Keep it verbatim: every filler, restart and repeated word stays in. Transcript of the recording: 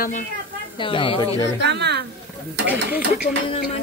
Ya no te quiere. Cama.